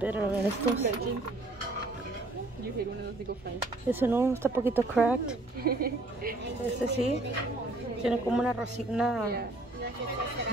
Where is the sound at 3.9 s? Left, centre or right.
Centre.